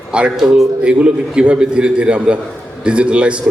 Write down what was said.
আরেকটা হলো এগুলোকে কিভাবে ধীরে ধীরে আমরা ডিজিটালাইজ।